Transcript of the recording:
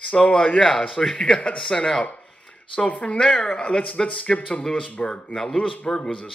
So, yeah, so he got sent out. So from there, let's skip to Louisburg. Now, Louisburg was a